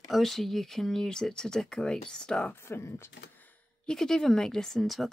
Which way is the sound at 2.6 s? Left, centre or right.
Left.